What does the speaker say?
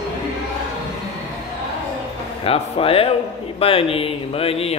Rafael e Baianinho. Baianinho.